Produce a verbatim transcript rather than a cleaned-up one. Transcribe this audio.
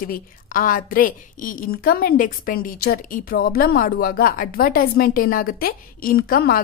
ಆದರೆ ಈ income and expenditure ಈ ಪ್ರಾಬ್ಲಮ್ ಮಾಡುವಾಗ ಅಡ್ವರ್ಟೈಸ್ಮೆಂಟ್ ಏನಾಗುತ್ತೆ? ಇನ್ಕಮ್.